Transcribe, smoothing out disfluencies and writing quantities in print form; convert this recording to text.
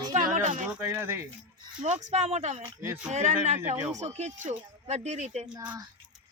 પામો તમે. કઈ નથી. મોક્ષ પામો તમે. એ સુખી સાહેબની હેરાન ના થાવ. હું જગ્યા ઉપર. સુખી જ છું બધી રીતે.